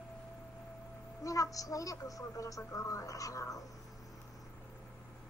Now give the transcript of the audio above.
I mean, I've played it before, but I forgot how.